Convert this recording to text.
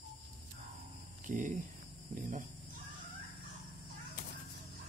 Okey, ni lah.